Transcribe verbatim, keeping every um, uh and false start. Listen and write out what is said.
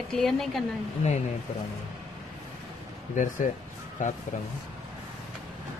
Clear नहीं करना है? नहीं नहीं, पुराना इधर से साफ करा।